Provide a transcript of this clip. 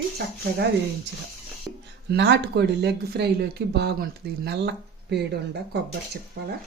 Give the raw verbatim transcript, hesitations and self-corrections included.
చక్కగా వేయించడం. నాటుకోడి లెగ్ ఫ్రైలోకి బాగుంటుంది నల్ల పేడుండ కొబ్బరి చిప్పల.